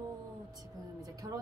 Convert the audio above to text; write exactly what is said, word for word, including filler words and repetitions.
지금 이제 결혼.